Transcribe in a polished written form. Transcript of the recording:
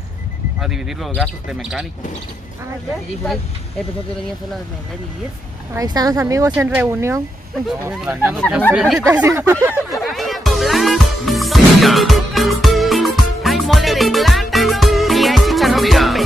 A dividir los gastos de mecánico. Dijo él pensó que venía solo a vender y irse. Ahí están los amigos en reunión. Hay mole de plátano y hay chicharrón con